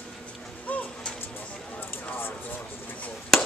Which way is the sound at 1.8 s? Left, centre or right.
Left.